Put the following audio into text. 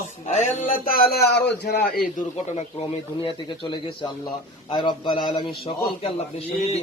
আয় আল্লাহ তাআলা, আরো যারা এই দুর্ঘটনা ক্রমে দুনিয়া থেকে চলে গেছে আল্লাহ, আয় রব্বাল আলামিন, সকলকে আল্লাহ আপনি শহীদ।